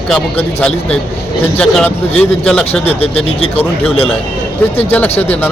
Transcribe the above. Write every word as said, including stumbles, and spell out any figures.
कामं कधी झालीच नाहीत. त्यांच्या काळातलं जे त्यांच्या लक्षात येते, त्यांनी जे करून ठेवलेलं आहे ते त्यांच्या लक्षात येणार.